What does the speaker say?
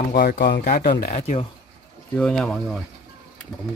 Coi con cá trên đẻ chưa? Chưa nha mọi người. Bụng.